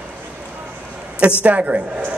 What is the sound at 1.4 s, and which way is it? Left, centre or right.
Speech, right.